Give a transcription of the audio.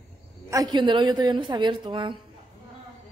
Aquí donde el hoyo todavía no está abierto, va.